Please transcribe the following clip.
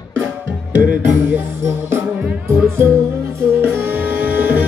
Perdí a su amor por sonso.